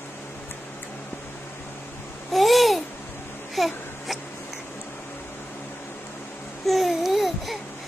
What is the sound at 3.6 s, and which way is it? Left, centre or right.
Baby cry, centre.